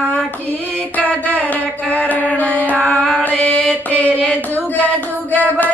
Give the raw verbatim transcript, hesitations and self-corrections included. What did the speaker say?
की कदर करण आले तेरे जुग जुग।